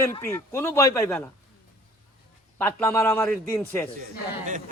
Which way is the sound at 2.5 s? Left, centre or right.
Centre.